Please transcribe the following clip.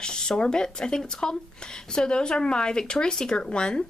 Sorbets, I think it's called. So those are my Victoria's Secret ones.